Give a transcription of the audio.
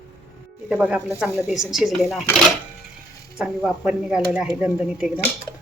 इथे बघा, आपलं चांगलं बेसन शिजलेलं आहे, चांगली वाफ पण निघालेलं आहे दणदणीत एकदम.